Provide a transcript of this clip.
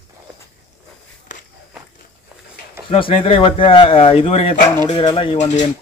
ನಾವು ಸ್ನೇಹಿತರೆ, ಇವತ್ತು ಇದುವರೆಗೆ ತಾವು ನೋಡಿದಿರಲ್ಲ ಈ ಒಂದು ಏನು.